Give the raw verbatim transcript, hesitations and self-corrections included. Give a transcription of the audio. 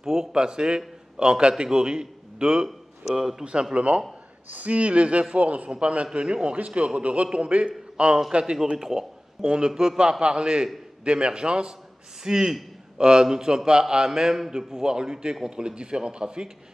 Pour passer en catégorie deux, euh, tout simplement. Si les efforts ne sont pas maintenus, on risque de retomber en catégorie trois. On ne peut pas parler d'émergence si euh, nous ne sommes pas à même de pouvoir lutter contre les différents trafics.